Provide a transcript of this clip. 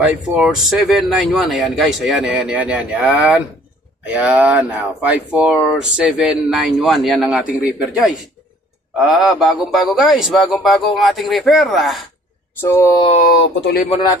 54791. Ayan guys, ayan, ayan, ayan, ayan, ayan. Ayan, 54791. Yan ang ating reefer guys. Ah, bagong-bago guys, bagong-bago ang ating reefer. So, putulin muna natin.